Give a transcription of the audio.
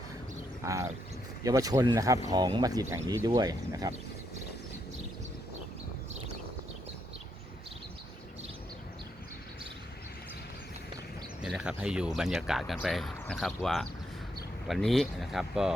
เยาวชนนะครับของมัสยิดแห่งนี้ด้วยนะครับ เนี่ยนะครับให้อยู่บรรยากาศกันไปนะครับว่า วันนี้นะครับก็